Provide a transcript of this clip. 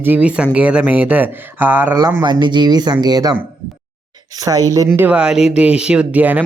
വന്യജീവി സങ്കേതമേത്? ആറളം വന്യജീവി സങ്കേതം. സൈലന്റ് വാലി ദേശീയ ഉദ്യാനം.